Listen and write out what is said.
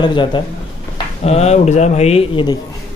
लग जाता है। उठ जाए भाई, ये देखिए।